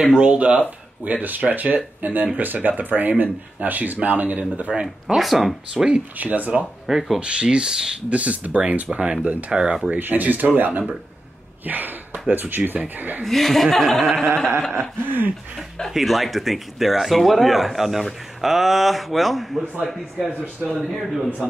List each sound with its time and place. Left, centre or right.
0.2 s speech: right
4.8 s speech: centre
6.1 s speech: right
6.9 s speech: centre
7.2 s speech: centre
8.1 s speech: right
9.9 s speech: right
13.2 s speech: centre
14.3 s speech: right
15.9 s speech: centre